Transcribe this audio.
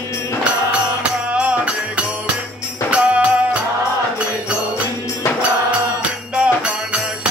Radhe Govinda, Radhe Govinda. Vrindavan.